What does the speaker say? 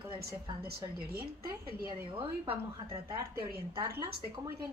Del CESFAM de Sol de Oriente. El día de hoy vamos a tratar de orientarlas de cómo